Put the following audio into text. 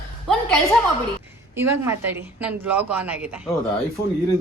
ಒಂದ್ ಕೆಲಸ ಮಾಡ್ಬಿಡಿ, ಇವಾಗ ಮಾತಾಡಿ, ನನ್ನ ವ್ಲಾಗ್ ಆನ್ ಆಗಿದೆ. ಹೌದಾ? ಐಫೋನ್ ಈ.